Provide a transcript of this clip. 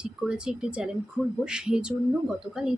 ঠিক করেছি একটি চ্যানেল খুলবো, সেই জন্য গতকাল এই।